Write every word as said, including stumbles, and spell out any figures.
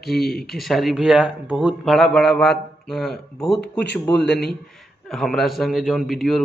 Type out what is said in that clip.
कि खेसारी भैया बहुत बड़ा बड़ा बात, बहुत कुछ बोल देनी हमरा संगे जौन वीडियो।